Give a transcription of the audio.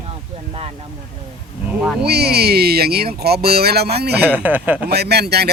น้องเพื่อนบ้านเอาหมดเลย อุ้ยอย่างนี้ต้องขอเบอร์ไว้แล้วมั้งนี่ทำไมแม่นจัง